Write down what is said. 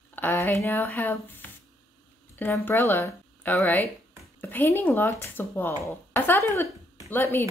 I now have an umbrella. All right. A painting locked to the wall. I thought it would let me